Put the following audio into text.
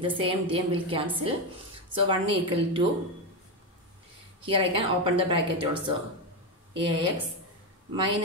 The same term will cancel. So 1 equal to, here I can open the bracket also, ax minus.